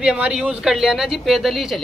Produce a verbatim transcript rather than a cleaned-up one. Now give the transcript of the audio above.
भी हमारी यूज कर लिया ना जी, पैदल ही चले।